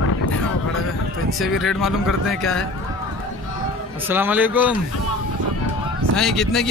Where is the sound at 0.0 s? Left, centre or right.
Left.